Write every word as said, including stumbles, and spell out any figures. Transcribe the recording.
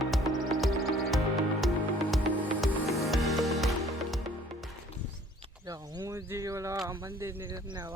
જો હું જે ઓલા મંદિરની તમને.